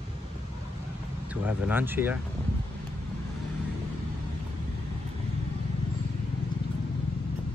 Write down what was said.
To have a lunch here.